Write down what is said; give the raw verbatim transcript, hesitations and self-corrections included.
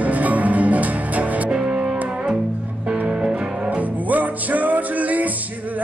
Well, Georgia Lee, she.